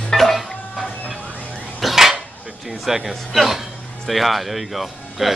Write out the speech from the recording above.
15 seconds. Come on. Stay high. There you go. Good.